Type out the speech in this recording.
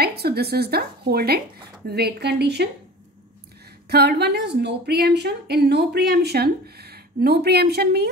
Right, so this is the hold and wait condition. Third one is no preemption. In no preemption means